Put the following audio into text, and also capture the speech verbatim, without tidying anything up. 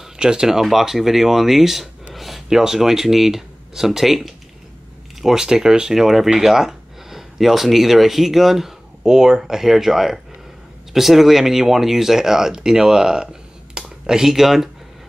Just an unboxing video on these. You're also going to need some tape or stickers, you know, whatever you got. You also need either a heat gun or a hair dryer. Specifically, I mean, you want to use a, uh, you know, a, a heat gun.